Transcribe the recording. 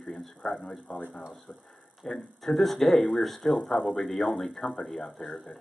Nutrients, carotenoids, polyphenols. And to this day, we're still probably the only company out there that